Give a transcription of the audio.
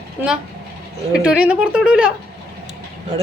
എന്നാ കിട്ടൂനി ഇന്ന് പുറത്തു വിടൂല.